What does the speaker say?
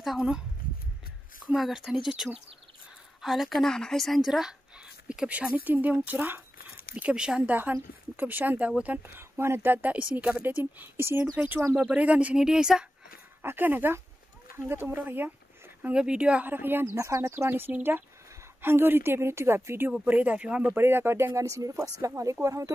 Kunu kuma agartanii jechuun haala akkanaa kana keessaan jira. Bikka bishaanitti hin deemu jira. Bikka bishaan daakan, bikka bishaan daawwatan, waan adda addaa isinii qabadheetiin isinii dhufa jechuun waan babbareedan isinii dhiyeessa. Akka nagaa hanga xumura kiyyaa, hanga viidiyoo akara kiyyaa nafaana turaan isiniin jaa. Hanga walitti deebinutti gaa viidiyoo babbareedaa fi waan babbareedaa qabadhee hangaan isinii dhufu. Assalaamu alaikum warahmatullahi.